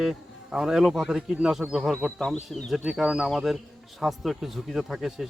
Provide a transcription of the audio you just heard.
আমরা এলোপাথারি কীটনাশক ব্যবহার করতাম, যেটির কারণে আমাদের স্বাস্থ্য একটু ঝুঁকিতে থাকে। সেই।